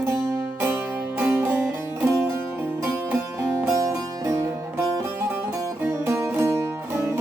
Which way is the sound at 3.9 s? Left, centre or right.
Right.